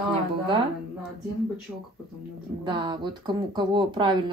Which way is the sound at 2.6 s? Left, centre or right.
Centre.